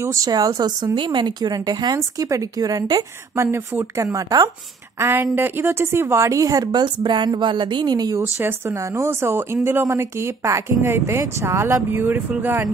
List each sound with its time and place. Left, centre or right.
0.0 s a woman's voice: right
0.9 s a woman's voice: right
2.0 s a woman's voice: right
3.3 s a woman's voice: right
4.9 s a woman's voice: right
8.2 s speech: right